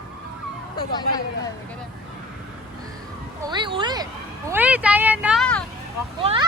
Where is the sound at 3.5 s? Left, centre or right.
Centre.